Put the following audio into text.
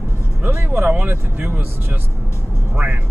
Really what I wanted to do was just rant.